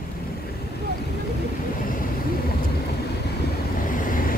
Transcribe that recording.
(no speech)